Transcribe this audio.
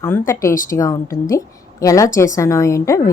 అంత టేస్టీగా ఉంటుంది. ఎలా చేశానో ఏంటో.